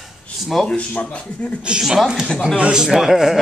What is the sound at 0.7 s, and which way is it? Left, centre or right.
Speech, left.